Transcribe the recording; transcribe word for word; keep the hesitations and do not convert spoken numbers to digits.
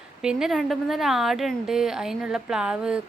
പിന്നെ രണ്ട് മൂന്നാല് ആടുണ്ട്, അതിനുള്ള പ്ലാവ്.